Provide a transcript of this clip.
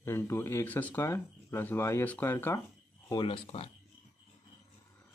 Into x square plus y square का whole square.